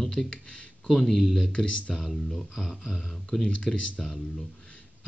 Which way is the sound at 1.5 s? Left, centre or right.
Left.